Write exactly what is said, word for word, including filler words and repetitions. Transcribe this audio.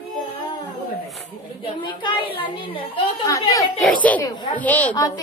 Mikaela nina. Ah, tiup. Hei.